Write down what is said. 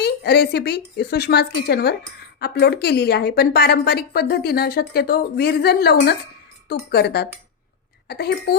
Recipe सुषमाज किचनवर upload केलेली आहे, पण पारंपरिक पद्धतीनं शक्यतो विरजण लावूनच तूप करतात. आता हे.